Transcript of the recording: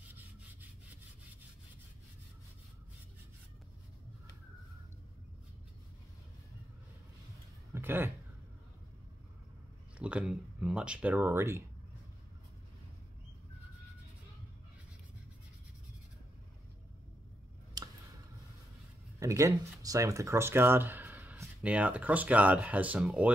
Okay, looking much better already. And again, same with the crossguard. Now the crossguard has some oil.